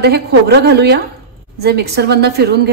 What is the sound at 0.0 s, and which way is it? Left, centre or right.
A woman's voice, right.